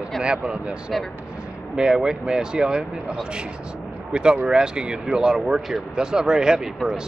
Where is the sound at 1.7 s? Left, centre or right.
Centre.